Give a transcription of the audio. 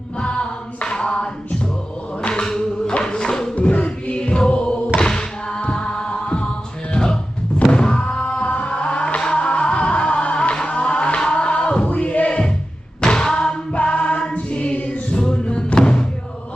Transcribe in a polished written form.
망산천을 비로구나. 사후에 만반진수는.